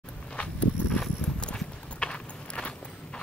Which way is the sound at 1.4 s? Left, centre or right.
Centre.